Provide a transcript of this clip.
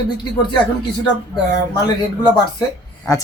বিক্রি করছি, এখন কিছুটা মালের রেটগুলো বাড়ছে। আচ্ছা।